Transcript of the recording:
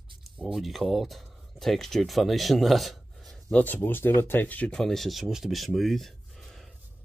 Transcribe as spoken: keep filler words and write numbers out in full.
What would you call it? Textured finish in that. Not supposed to have a textured finish, it's supposed to be smooth.